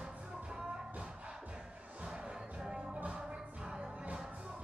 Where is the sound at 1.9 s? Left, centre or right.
Right.